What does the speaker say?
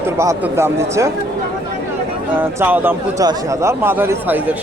72 দাম দিচ্ছে, চাওয়া দাম 85,000। মাঝারি সাইজের।